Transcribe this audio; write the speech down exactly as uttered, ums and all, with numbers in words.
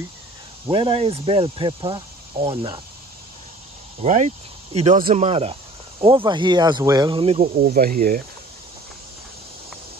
Whether it's bell pepper or not, right? It doesn't matter. Over here as well, let me go over here.